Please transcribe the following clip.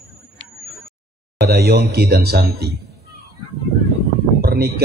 Pada Yongki dan Santi. Pernikahan.